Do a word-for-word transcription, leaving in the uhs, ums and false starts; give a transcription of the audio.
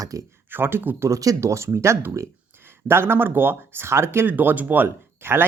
থাকে? সঠিক উত্তর হচ্ছে দশ মিটার দূরে। দাগ নাম্বার গ, সার্কেল ডজবল খেলায়।